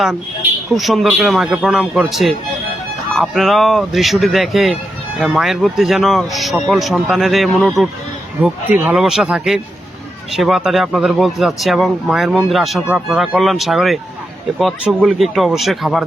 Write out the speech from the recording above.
খুব সুন্দর করে মাকে প্রণাম করছে। আপনারাও দৃশ্যটি দেখে মায়ের প্রতি যেন সকল সন্তানের এমন অটুট ভক্তি ভালোবাসা থাকে, সে বার্তাটি আপনাদের বলতে যাচ্ছি। এবং মায়ের মন্দিরে আসার পর আপনারা কল্যাণ সাগরে এই কচ্ছপগুলিকে একটু অবশ্যই খাবার।